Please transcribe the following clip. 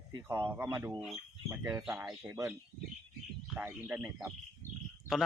ที่คอก็มาดูมาเจอสายเคเบิล สายอินเทอร์เน็ตครับ ตอน